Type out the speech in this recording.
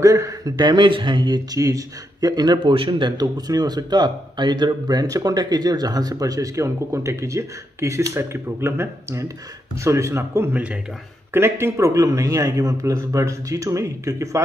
अगर डैमेज है ये चीज़ या inner portion then तो कुछ नहीं हो सकता। आप इधर ब्रांड से कांटेक्ट कीजिए और जहाँ से परचेज किया उनको कांटेक्ट कीजिए कि इस टाइप की प्रॉब्लम है एंड सॉल्यूशन आपको मिल जाएगा। कनेक्टिंग प्रॉब्लम नहीं आएगी OnePlus Buds G2 में, क्योंकि।